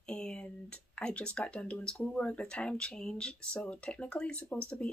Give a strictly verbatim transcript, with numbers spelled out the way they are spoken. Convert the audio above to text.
and I just got done doing schoolwork. The time changed, so technically it's supposed to be